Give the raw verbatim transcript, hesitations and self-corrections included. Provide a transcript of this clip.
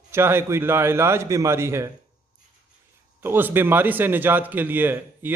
चाहे कोई लाइलाज बीमारी है, तो उस बीमारी से निजात के लिए ये।